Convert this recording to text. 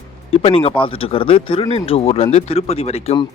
இப்போ நீங்கள் பார்த்துட்டு இருக்கிறது திருநின்றவூர்லேருந்து திருப்பதி வரைக்கும்.